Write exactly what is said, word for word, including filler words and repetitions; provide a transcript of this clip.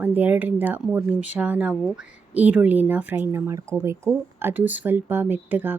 ಒಂದು ಎರಡರಿಂದ ಮೂರು ನಿಮಿಷ ನಾವು ಈರುಳ್ಳಿನ ಫ್ರೈನ ಮಾಡ್ಕೋಬೇಕು. ಅದು ಸ್ವಲ್ಪ ಮೆತ್ತಗಾಗ.